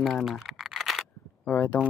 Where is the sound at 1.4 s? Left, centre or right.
Centre.